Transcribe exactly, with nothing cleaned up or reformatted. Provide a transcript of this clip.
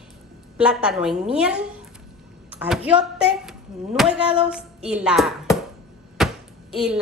Plátano en miel, ayote, nuégados y la, y